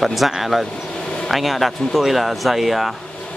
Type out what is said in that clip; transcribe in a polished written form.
Phần dạ là anh đặt chúng tôi là dày.